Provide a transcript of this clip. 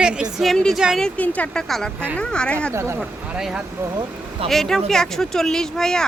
Same ডিজাইনের তিন চারটা কালার, তাই না? 2.5 হাত বহর। 2.5 হাত বহর। এটাও কি 140 ভাইয়া?